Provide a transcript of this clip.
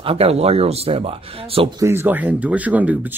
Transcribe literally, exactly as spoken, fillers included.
I've got a lawyer on standby. So please go ahead and do what you're going to do. But